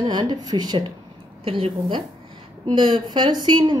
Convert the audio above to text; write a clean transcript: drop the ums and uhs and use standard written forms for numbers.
And Fisher தெரிஞ்சுக்கோங்க. இந்த ஃபெரசின்.